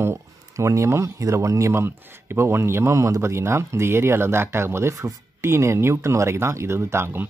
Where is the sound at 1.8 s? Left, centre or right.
Right.